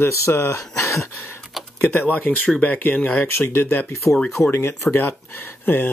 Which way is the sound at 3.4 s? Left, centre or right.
Left.